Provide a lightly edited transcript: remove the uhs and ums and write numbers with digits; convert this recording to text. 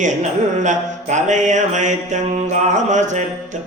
நல்ல கலையமைத்தங்காம.